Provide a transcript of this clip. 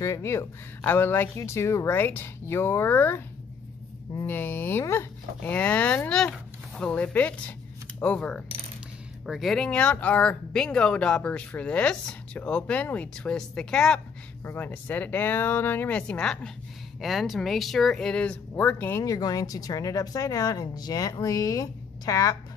View. I would like you to write your name and flip it over. We're getting out our bingo daubers for this. To open, we twist the cap. We're going to set it down on your messy mat. And to make sure it is working, you're going to turn it upside down and gently tap.